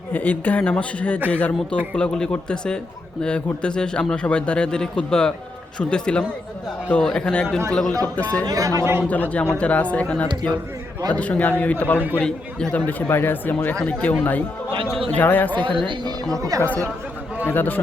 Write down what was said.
ঈদগাহের নামাজ শেষে যে যার মতো কোলাকুলি করতেছে, ঘুরতেছে, আমরা সবাই দাঁড়িয়ে দাঁড়িয়ে খুতবা শুনতেছিলাম। তো এখানে একজন কোলাকুলি করতেছে, তখন আমার মন চাইলো যে আমার যারা আছে এখানে আত্মীয়, তাদের সঙ্গে আমি ওইটা পালন করি। যেহেতু আমি দেশের বাইরে আছি, আমার এখানে কেউ নাই, যারাই আছে এখানে আমার খুব কাছের, তাদের সঙ্গে।